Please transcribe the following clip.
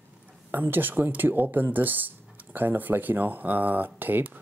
I'm just going to open this kind of like, you know, tape.